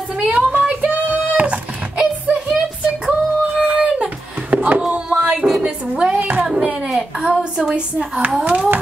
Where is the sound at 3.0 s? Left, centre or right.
Centre.